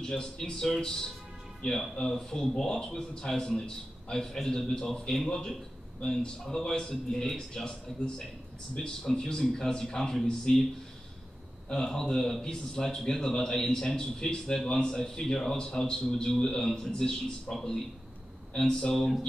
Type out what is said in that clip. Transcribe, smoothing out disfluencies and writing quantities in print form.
Just insert a full board with the tiles on it. I've added a bit of game logic, and otherwise it behaves just like the same. It's a bit confusing because you can't really see how the pieces lie together, but I intend to fix that once I figure out how to do transitions properly. And so,